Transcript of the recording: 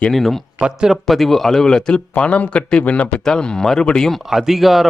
எனினும் பத்திரப்பதிவு அலுவலகத்தில் பணம் கட்டி விண்ணப்பித்தால் மறுபடியும் அதிகார